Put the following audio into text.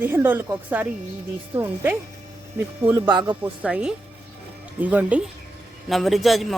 15 రోజులకు ఒకసారి ఇది ఇస్తూ ఉంటే మీకు పూలు బాగా పూస్తాయి. ఇదిగోండి నా విరజాజి.